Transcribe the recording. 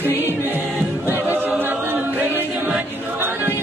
Screaming, play with your mind for no reason. I know you.